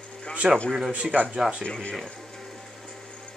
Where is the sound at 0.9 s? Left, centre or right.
Right.